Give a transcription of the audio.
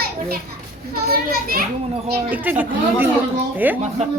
একটা কি?